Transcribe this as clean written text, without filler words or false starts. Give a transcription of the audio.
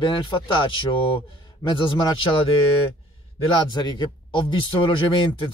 Viene il fattaccio, mezza smanacciata de Lazzari che ho visto velocemente.